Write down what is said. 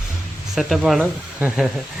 സെറ്റപ്പാണ്.